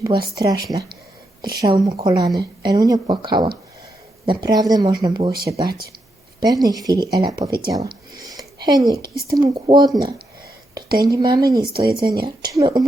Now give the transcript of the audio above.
Była straszna. Drżały mu kolany. Elunia płakała. Naprawdę można było się bać. W pewnej chwili Ela powiedziała: Heniek, jestem głodna. Tutaj nie mamy nic do jedzenia. Czy my